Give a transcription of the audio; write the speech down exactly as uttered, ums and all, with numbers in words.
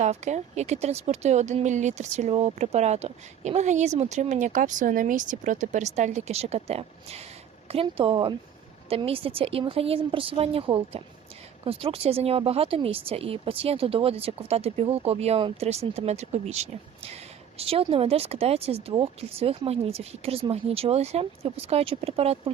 Який транспортує один мілілітр цільового препарату, і механізм утримання капсули на місці проти перистальтики Ш К Т. Крім того, там міститься і механізм просування голки. Конструкція зайняла багато місця, і пацієнту доводиться ковтати пігулку об'ємом три сантиметри кубічні. Ще одна модель складається з двох кільцевих магнітів, які розмагнічувалися, випускаючи препарат.